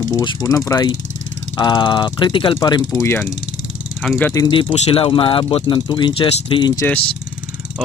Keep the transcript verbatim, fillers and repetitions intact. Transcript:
Bubuhos po ng fry, uh, critical pa rin po yan. Hanggat hindi po sila umaabot ng two inches, three inches.